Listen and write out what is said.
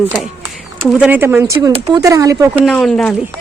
ఉంటాయి. పూతనైతే మంచిగా ఉంది, పూత రాలిపోకుండా ఉండాలి.